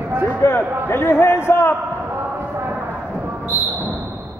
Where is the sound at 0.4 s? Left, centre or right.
Left.